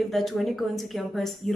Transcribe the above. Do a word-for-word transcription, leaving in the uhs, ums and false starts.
That when you go into campus, you